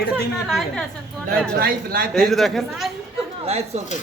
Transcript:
এটা 2 minute. Live. এই যে দেখেন। লাইভ চলছে।